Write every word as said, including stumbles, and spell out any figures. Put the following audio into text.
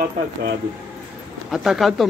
Atacado. Atacado também.